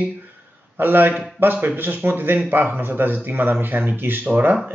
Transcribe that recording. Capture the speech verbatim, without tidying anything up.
Αλλά, εν πάση περιπτώσει, ας πούμε ότι δεν υπάρχουν αυτά τα ζητήματα μηχανικής τώρα.